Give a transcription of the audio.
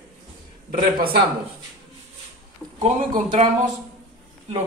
Repasamos. ¿Cómo encontramos lo